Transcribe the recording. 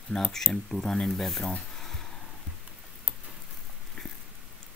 an option to run in background.